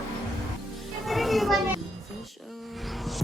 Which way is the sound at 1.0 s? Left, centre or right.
Centre.